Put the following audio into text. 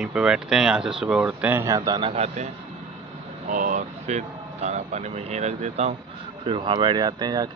यहीं पे बैठते हैं, यहाँ से सुबह उठते हैं, यहाँ दाना खाते हैं और फिर दाना पानी मैं यहीं रख देता हूँ, फिर वहाँ बैठ जाते हैं जाके।